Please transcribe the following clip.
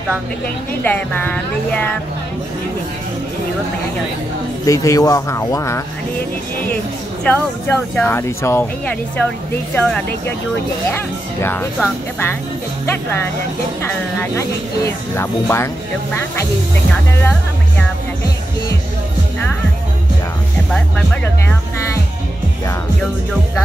Còn cái vấn đề mà đi cái gì quên mẹ rồi. Đi thi hoa hậu á hả? Đi show. À, đi show. Ý là đi show là đi cho vui vẻ. Dạ. Chứ còn cái bản chắc là chính là cái dân chiên. Là buôn bán. Buôn bán, tại vì từ nhỏ tới lớn đó mình nhờ nhà cái dân chiên đó. Dạ. Bởi mình mới được ngày hôm nay. Dạ. Dù cỡ.